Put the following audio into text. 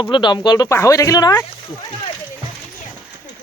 বোলো দমকলটো পাহৰি থাকিলোঁ নহয়।